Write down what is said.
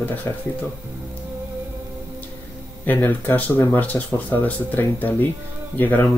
Del ejército. En el caso de marchas forzadas de 30 li, llegarán.